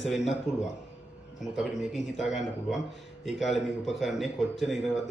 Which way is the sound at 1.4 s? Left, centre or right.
Centre.